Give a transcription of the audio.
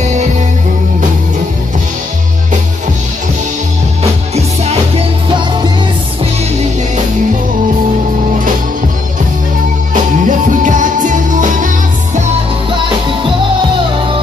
'Cause I can't fight this feeling anymore. I've forgotten what I started fight before.